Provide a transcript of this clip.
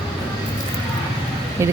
இது.